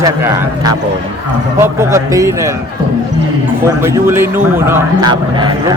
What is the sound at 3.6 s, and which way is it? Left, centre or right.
Speech, centre.